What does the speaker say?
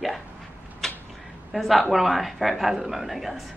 Yeah. There's that one of my favorite pairs at the moment, I guess.